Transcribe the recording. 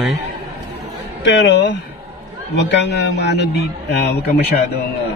Pero wag kang maano wag kang masyadong